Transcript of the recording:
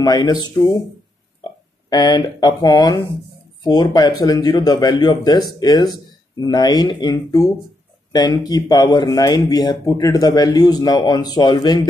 Minus 2 and upon 4 pi epsilon 0. The value of this is 9 into 10 ki power 9. We have put it the values. Now on solving.